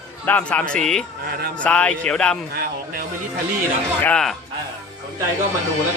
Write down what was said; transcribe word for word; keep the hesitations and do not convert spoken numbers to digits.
ด้ามสามสี อ่าด้าม ทรายเขียวด อ่าออกแนว military หน่อย ำอ่า อ่าสนใจก็มาดูแล้ว